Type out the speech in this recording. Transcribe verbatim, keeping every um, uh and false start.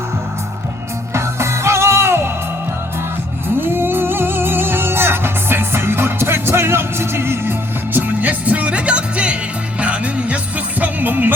음, 센스도 철철 넘치지. 춤은 예술의 벽지. 나는 예수 성몸.